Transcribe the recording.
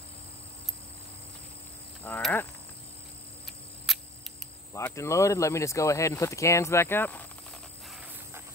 Alright. Locked and loaded. Let me just go ahead and put the cans back up.